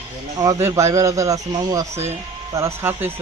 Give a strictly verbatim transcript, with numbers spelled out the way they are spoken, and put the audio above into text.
আমাদের ভাই বেড়াদার আছে, মামু আছে, তারা ছাড়তেছে।